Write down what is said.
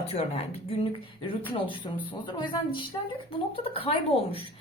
Atıyorum yani bir günlük rutin oluşturmuşsunuzdur. O yüzden dişiler diyor ki bu noktada kaybolmuş.